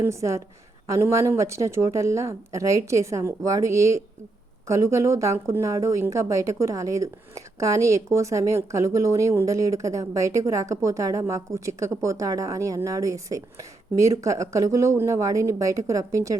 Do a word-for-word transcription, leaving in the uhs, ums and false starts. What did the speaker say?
Sir. అనుమానం వచ్చిన చోటల్లా ride చేశాము. వాడు ఏ కలుగలో దాక్కున్నాడో ఇంకా బయటకు రాలేదు. కానీ ఎక్కువ సమయం కలుగలోనే వుండలేడు కదా! బయటకు రాకపోతాడా? మాకు చిక్కకపోతాడా? అని అన్నాడు ఎస్సై. మీరు కలుగులో వున్న వాడిని బయటకు రప్పించడం.